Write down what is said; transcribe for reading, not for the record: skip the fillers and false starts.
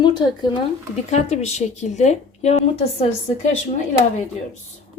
Yumurta akını dikkatli bir şekilde yumurta sarısı karışımına ilave ediyoruz.